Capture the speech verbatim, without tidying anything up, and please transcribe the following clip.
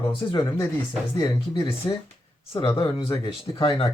Siz önümde değilsiniz. Diyelim ki birisi sırada önünüze geçti. Kaynak.